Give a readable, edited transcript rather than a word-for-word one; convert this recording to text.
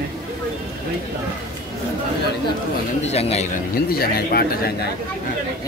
എന്ത് ചങ്ങായി, എന്ത് ചങ്ങായി, പാട്ട ചങ്ങായി.